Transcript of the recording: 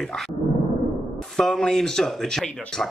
Firmly insert the penis like